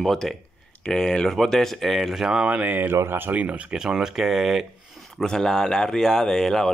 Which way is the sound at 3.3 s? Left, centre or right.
Right.